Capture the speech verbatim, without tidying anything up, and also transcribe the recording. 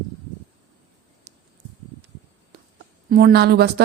మూడు నాలుగు బస్తాలు.